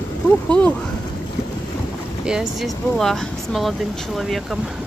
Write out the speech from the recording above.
Уху! Я здесь была с молодым человеком.